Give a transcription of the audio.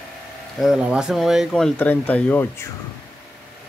Desde la base me voy a ir con el 38.